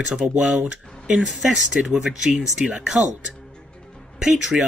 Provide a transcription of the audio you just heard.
Of a world infested with a Genestealer cult, Patriarch.